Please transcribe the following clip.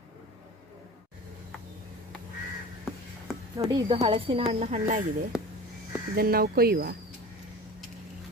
ನೋಡಿ, ಇದು ಹಲಸಿನ ಹಣ್ಣು ಹಣ್ಣಾಗಿದೆ. ಇದನ್ನು ನಾವು ಕೊಯ್ಯುವ.